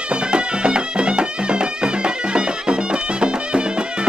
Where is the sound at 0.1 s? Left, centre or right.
Right.